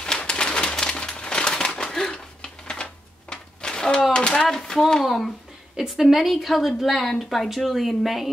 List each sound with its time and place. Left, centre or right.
0.3 s bird: left
1.8 s a sound: centre
5.0 s a woman's voice: centre